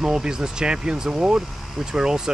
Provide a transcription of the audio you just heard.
Small Business Champions Award, which we're also